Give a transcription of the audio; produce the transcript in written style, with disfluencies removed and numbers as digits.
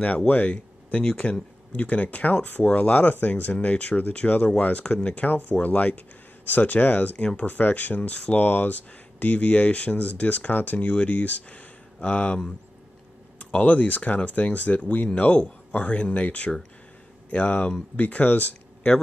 That way, then you can account for a lot of things in nature that you otherwise couldn't account for, like such as imperfections, flaws, deviations, discontinuities, all of these kind of things that we know are in nature, because